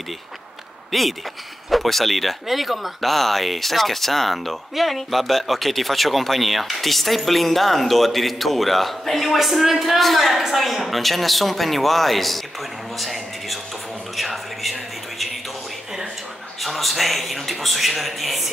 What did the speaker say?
Ridi. Ridi. Puoi salire. Vieni con me. Dai, stai scherzando. Vieni. Vabbè, ok, ti faccio compagnia. Ti stai blindando addirittura. Pennywise non entrerà mai a casa mia. Non c'è nessun Pennywise. E poi non lo senti di sottofondo, c'è la televisione dei tuoi genitori. Hai ragione. Sono svegli, non ti può succedere niente.